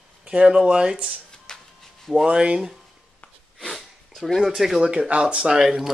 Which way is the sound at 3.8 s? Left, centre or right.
Centre.